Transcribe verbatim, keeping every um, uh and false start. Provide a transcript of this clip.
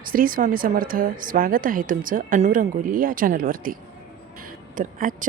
श्री स्वामी समर्थ. स्वागत आहे तुमचं अनुरंगोली या चॅनलवरती. तर आजच्या